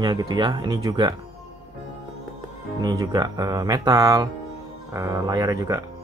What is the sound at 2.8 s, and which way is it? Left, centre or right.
Speech, centre.